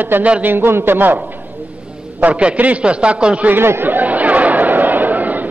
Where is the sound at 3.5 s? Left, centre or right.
Right.